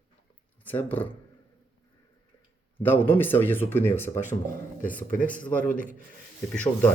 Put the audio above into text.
Це бр. Да, в одному місці я зупинився, бачимо, десь зупинився зварювальник і пішов далі.